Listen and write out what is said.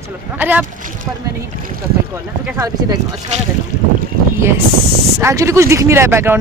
अरे आप पर मैं नहीं करता कॉल ना, तो कैसा पीछे बैकग्राउंड अच्छा रहा background? Yes, actually कुछ दिख नहीं रहा है बैकग्राउंड।